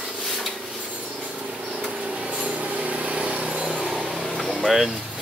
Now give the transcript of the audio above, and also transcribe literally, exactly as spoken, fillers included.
Moment.